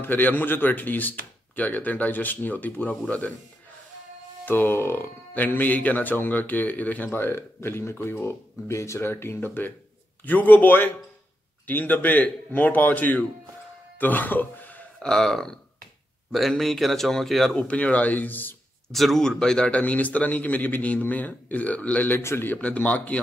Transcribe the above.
फिर यार मुझे तो एटलीस्ट क्या कहते हैं डाइजेस्ट नहीं होती पूरा पूरा दिन। तो एंड में यही कहना चाहूँगा कि ये देखें भाई, गली में कोई वो बेच रहा है टीन डब्बे, you go boy, tin डब्बे, more power to you. तो एंड में यही कहना चाहूँगा कि यार open your eyes ज़रूर। By that I mean इस तरह नहीं कि मेरी अभी नींद में है, लिटरली अपने दिमाग की।